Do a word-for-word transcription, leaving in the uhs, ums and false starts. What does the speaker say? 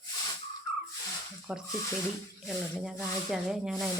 കുറച്ച് ചെടികളുണ്ട്, ഞാൻ കാണിക്കാതെ. ഞാൻ അതിന്റെ.